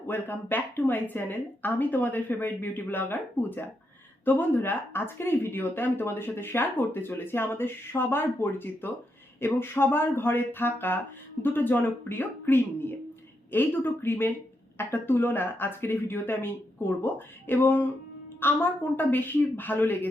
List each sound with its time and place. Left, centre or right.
0.1 s a woman's voice: left